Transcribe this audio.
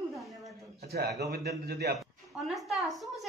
ମୁଁ ଧନ୍ୟବାଦ ଦେଉଛି। ଆଚ୍ଛା, ଆଗାମୀ ଦିନରେ ଯଦି ଅନାସ୍ଥା ଆସୁ, ମୁଁ।